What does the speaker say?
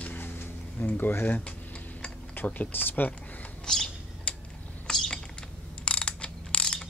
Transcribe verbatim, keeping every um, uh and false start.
And go ahead, torque it to spec.